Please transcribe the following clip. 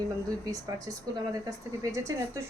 Minimum 2 piece purchase করলে আমাদের কাছ থেকে পেয়ে যাচ্ছেন এত।